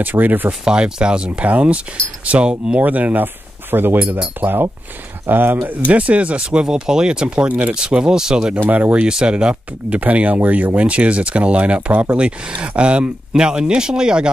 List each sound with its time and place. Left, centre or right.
0.0 s speech: right
0.5 s speech: centre; by 5.8 s right
5.9 s speech: right
7.4 s speech: right
7.7 s speech: centre
8.5 s speech: right
9.1 s speech: centre
11.9 s speech: right
12.2 s speech: right